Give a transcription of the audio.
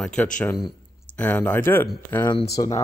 My kitchen, and I did. And so now